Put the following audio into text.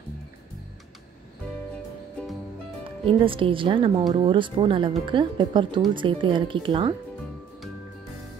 இந்த ஸ்டேஜில் நம்ம ஒரு ஸ்பூன் அளவுக்கு பெப்பர் தூள் சேர்த்து இறக்கிக்கலாம்.